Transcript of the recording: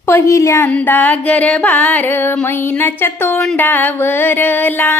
पहिल्यांदा गरभार मैनाच्या तोंडावरला.